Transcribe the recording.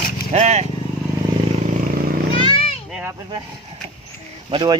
เฮ้ย นี่ครับเพื่อนๆ มาดู